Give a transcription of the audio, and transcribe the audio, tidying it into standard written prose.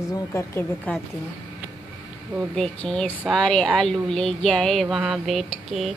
Zoom करके दिखाती हूँ। वो देखें, ये सारे आलू ले गया है वहाँ बैठ के।